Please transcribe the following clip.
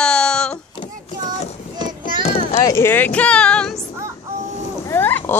All right, here it comes. Uh-oh.